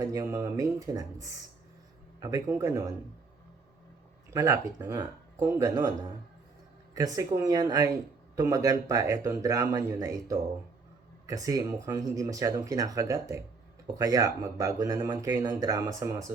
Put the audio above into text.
Kanyang mga maintenance. Abay kung ganon, malapit na nga. Kung ganon ha. Kasi kung yan ay tumagal pa etong drama nyo na ito, kasi mukhang hindi masyadong kinakagat eh. O kaya magbago na naman kayo ng drama sa mga